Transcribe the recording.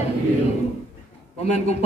Ko men ko.